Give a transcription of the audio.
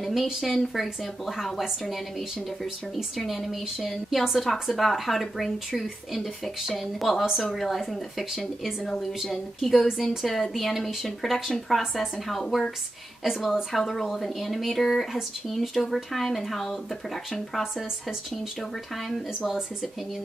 Animation, for example, how Western animation differs from Eastern animation. He also talks about how to bring truth into fiction while also realizing that fiction is an illusion. He goes into the animation production process and how it works, as well as how the role of an animator has changed over time and how the production process has changed over time, as well as his opinion.